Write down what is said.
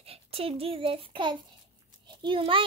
to do this because you might.